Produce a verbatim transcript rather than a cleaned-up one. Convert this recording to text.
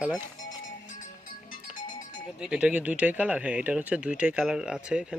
Colour. এটা কি দুইটাই কালার? হ্যাঁ, এটার হচ্ছে দুইটাই কালার আছে এখানে।